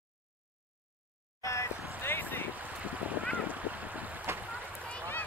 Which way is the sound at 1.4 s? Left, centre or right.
Left.